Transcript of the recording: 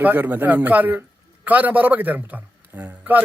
Görmeden inmek. Karla araba giderim buradan. Kar.